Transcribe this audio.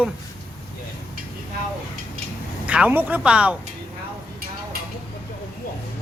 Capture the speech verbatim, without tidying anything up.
สีเทา ขาวมุกหรือเปล่า สีเทาสีเทามุกมันจะอมม่วง